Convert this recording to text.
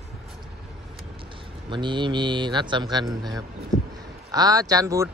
วันนี้มีนัดสำคัญนะครับ อาจารย์บุตร